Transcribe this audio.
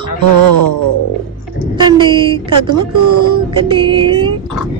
ഓ കണ്ടേ കാക്കുമക്കൂ കണ്ടേ.